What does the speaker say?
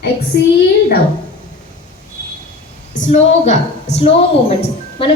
Exhale down. స్లోగా, slow moments. మనం.